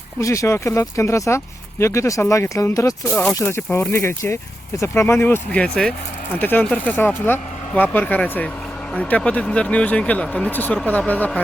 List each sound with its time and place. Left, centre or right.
0.2 s speech: left
5.5 s speech: centre
6.4 s speech: left